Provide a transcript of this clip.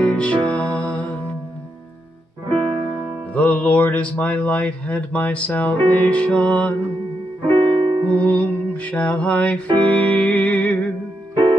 The Lord is my light and my salvation. Whom shall I fear?